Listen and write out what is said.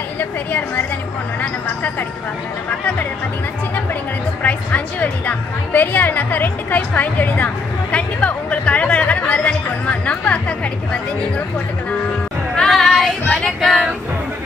இல்லை பெரியார் மருதாணி போடணும்னா நம்ம அக்கா கடைக்கு வாங்க. நம்ம அக்கா கடையில் பார்த்தீங்கன்னா சின்ன பிள்ளைங்களுக்கு ப்ரைஸ் 5 வெள்ளி தான், பெரிய ஆள்னாக்கா 2 கை 15 வெள்ளி தான். கண்டிப்பாக உங்களுக்கு அழகழகான மருதாணி போடணுமா நம்ம அக்கா கடைக்கு வந்து நீங்களும் போட்டுக்கலாம். ஹாய், வணக்கம்.